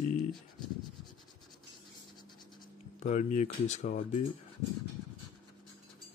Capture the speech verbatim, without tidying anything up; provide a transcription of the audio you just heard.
Palmier clé scarabée.